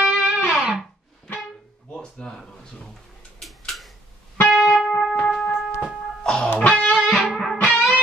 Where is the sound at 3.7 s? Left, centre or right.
Centre.